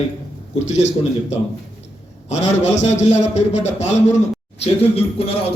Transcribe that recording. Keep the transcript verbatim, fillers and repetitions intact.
గుర్తు చేసుకోండి అని చెప్తా ఉన్నాను. ఆనాడు వలస జిల్లాగా పేరుపడ్డ పాలమూరును చేతులు దులుపుకున్నారు.